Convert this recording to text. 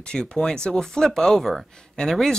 2 points, it will flip over. And the reason